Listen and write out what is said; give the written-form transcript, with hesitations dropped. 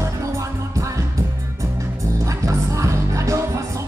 No one no time. And just like a dove.